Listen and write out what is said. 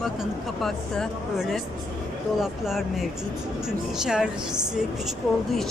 Bakın kapakta böyle dolaplar mevcut. Çünkü içerisi küçük olduğu için.